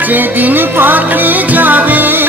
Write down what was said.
যেদিন পাখি যাবে।